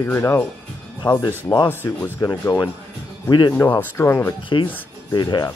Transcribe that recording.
Figuring out how this lawsuit was going to go, and we didn't know how strong of a case they'd have.